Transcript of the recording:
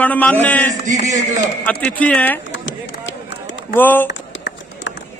गणमान्य अतिथि हैं वो।